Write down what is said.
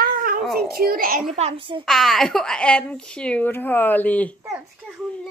Har hun sin cute andebamse. Ej, hvor er den cute, Holly. Den skal hun.